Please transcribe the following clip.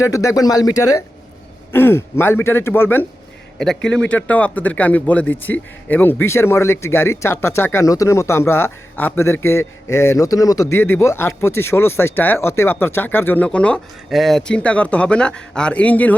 একটু দেখবেন মাইল মিটারে একটু বলবেন। এটা কিলোমিটারটাও আপনাদেরকে আমি বলে দিচ্ছি। এবং 20-এর মডেল একটি গাড়ি, চারটা চাকা নতুনের মতো আমরা আপনাদেরকে নতুনের মতো দিয়ে দিব। 8 25 16 সাইজ টায়ার, অতএব আপনার চাকার জন্য কোনো চিন্তা করতে হবে না। আর ইঞ্জিন।